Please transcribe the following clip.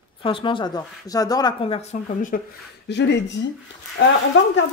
Franchement, j'adore. J'adore la conversion, comme je l'ai dit. On va regarder.